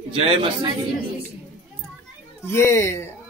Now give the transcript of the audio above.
जय मसीह की। ये।